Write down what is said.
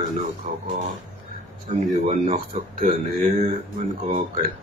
เนาะ เขาก็ซ้ำอยู่วันนอกสักเตื้อเนี่ย มันก็ไก่